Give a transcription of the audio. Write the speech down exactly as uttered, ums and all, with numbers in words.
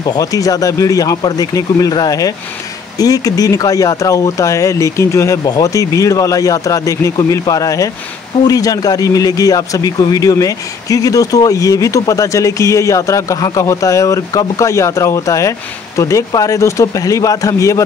बहुत ही ज़्यादा भीड़ यहाँ पर देखने को मिल रहा है। एक दिन का यात्रा होता है, लेकिन जो है बहुत ही भीड़ वाला यात्रा देखने को मिल पा रहा है। पूरी जानकारी मिलेगी आप सभी को वीडियो में, क्योंकि दोस्तों ये भी तो पता चले कि ये यात्रा कहाँ का होता है और कब का यात्रा होता है। तो देख पा रहे दोस्तों, पहली बात हम ये।